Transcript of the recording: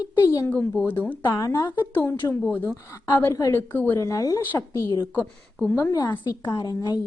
இயங்கும் போதும் தானாக தோன்றும் போதும் அவர்களுக்கு ஒரு நல்ல சக்தி இருக்கும். கும்பம் ராசிக்காரங்க.